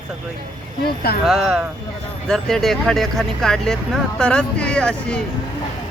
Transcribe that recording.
सगळी. हो का? हा, जर ते डेखा डेखानी काढलेत ना तरच ती अशी.